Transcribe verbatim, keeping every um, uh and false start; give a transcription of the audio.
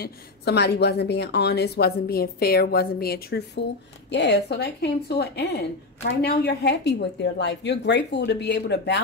Somebody wasn't being honest, wasn't being fair, wasn't being truthful. Yeah, so that came to an end. Right now, you're happy with their life. You're grateful to be able to balance.